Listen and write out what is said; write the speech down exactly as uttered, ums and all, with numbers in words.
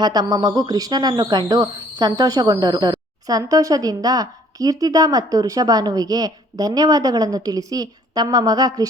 ತಮ್ಮ ಮಗು ಕೃಷ್ಣನನ್ನು ಕಂಡು ಸಂತೋಷಗೊಂಡರು. ಸಂತೋಷದಿಂದ ಕೀರ್ತಿದಾ ಮತ್ತು ವೃಷಭಾನುವಿಗೆ ಧನ್ಯವಾದಗಳನ್ನು ತಿಳಿಸಿ ತಮ್ಮ ಮಗ ಕೃಷ್ಣ.